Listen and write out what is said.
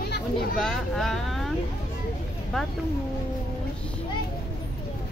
On y va à Bateau Mouche.